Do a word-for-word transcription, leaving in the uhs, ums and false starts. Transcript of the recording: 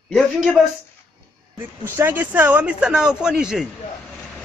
Yavinge basi. Ushange sawa wamisa na phone je.